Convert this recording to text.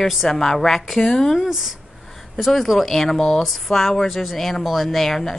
Here's some raccoons. There's always little animals. Flowers, there's an animal in there. I'm not